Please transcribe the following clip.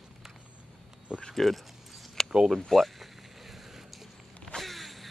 Looks good. Golden black.